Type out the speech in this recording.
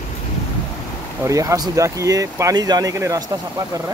और यहाँ से जाके ये पानी जाने के लिए रास्ता सफा कर रहा है।